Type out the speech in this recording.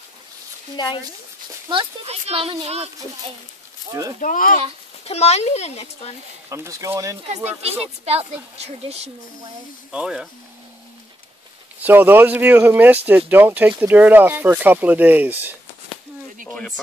Nice. Most people spell my name with an A. Do they? Yeah. Can mine be the next one? I'm just going in. Because they think it's spelled the traditional way. Oh, yeah. So those of you who missed it, don't take the dirt off for a couple of days. You can